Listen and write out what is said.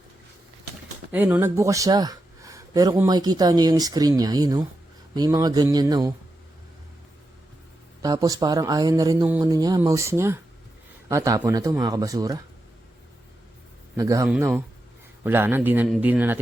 Ayun oh, nagbukas siya. Pero kung makikita niyo yung screen niya, ayun oh, may mga ganyan na oh. Tapos parang ayaw na rin nung ano niya, mouse niya. Ah, tapon na to mga kabasura. Nagahang na oh. Wala na, hindi na natin.